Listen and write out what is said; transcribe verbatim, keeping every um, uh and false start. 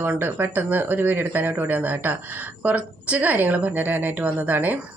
കൊണ്ട് പെട്ടെന്ന് ഒരു വീഡിയോ എടുക്കാനായിട്ട് ഓടി വന്നതാണ് കേട്ടോ. കുറച്ച് കാര്യങ്ങൾ പറഞ്ഞുതരാനായിട്ട് വന്നതാണ്.